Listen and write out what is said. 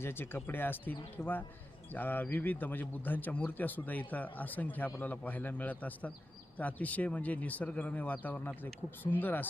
राजाचे कपडे असतील किंवा विविध म्हणजे बुद्धांच्या मूर्त्यासुद्धा इथं असंख्य आपल्याला पाहायला मिळत असतात. तर अतिशय म्हणजे निसर्गरम्य वातावरणातले खूप सुंदर असं.